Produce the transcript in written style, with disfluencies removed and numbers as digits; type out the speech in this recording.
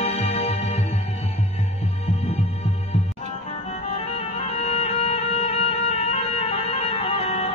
(no speech)